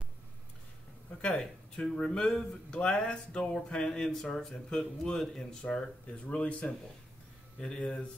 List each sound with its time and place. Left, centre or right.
1.2 s speech: left
5.6 s speech: centre
7.6 s speech: centre